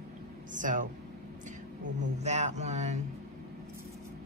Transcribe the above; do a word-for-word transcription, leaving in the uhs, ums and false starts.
So we'll move that one.